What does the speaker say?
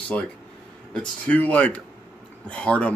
Like, it's too, like, hard on